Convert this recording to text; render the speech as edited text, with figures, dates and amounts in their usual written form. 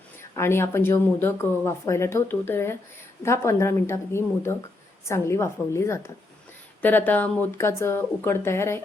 आणि आपण जेव्हा मोदक वाफवायला ठेवतो तर 10-15 मिनटामध्ये मोदक चांगले वाफवले जातात. तर आता मोदकाचं उकड तयार आहे.